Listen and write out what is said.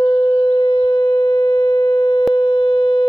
(no speech)